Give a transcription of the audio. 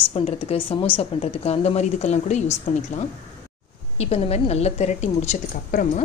பண்ணுறதுக்கு, சமோசா பண்ணுறதுக்கு, அந்த மாதிரி இதுக்கெல்லாம் கூட யூஸ் பண்ணிக்கலாம். இப்போ இந்த மாதிரி நல்லா திரட்டி முடிச்சதுக்கு அப்புறமா